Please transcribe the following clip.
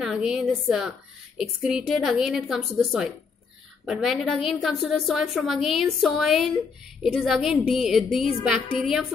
Again is excreted, again it comes to the soil. But when it again comes to the soil, from again soil, it is again these bacteria.